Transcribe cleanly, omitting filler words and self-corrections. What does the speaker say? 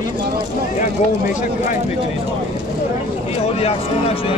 Як гов меша кайф мекунед. Ин ҳоли як сол нашуда.